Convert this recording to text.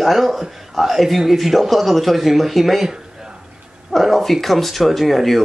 I don't. If you don't collect all the toys, he may. I don't know if he comes charging at you.